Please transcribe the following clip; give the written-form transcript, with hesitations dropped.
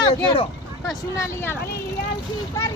કશું ના લઈ આલો. અલી.